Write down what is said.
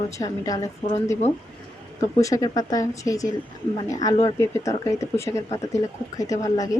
হচ্ছে আমি ডালে ফোড়ন দিব। তো পুঁইশাকের পাতা হচ্ছে এই যে মানে আলু আর পেঁপে তরকারিতে পুঁইশাকের পাতা দিলে খুব খাইতে ভালো লাগে।